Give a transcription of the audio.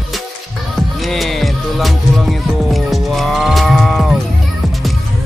Nih tulang-tulang itu, wow.